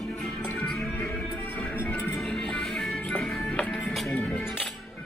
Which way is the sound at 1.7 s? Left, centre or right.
Left.